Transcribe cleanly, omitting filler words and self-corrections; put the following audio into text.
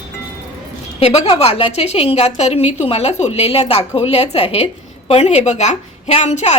हे बघा, वालाच्या शेंगा तर मी तुम्हाला सोललेल्या दाखवल्याच आहेत, पण हे बघा, ह्या आमच्या.